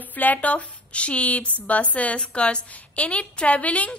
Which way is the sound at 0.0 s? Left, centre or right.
Left.